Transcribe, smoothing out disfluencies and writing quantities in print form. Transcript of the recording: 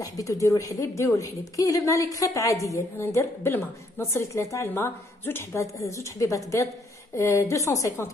حبيتو ديروا الحليب ديروا الحليب، كي ما les crêpes عاديين. أنا ندير بالماء، نص لتر تاع الماء، زوج حبيبات بيض، 250.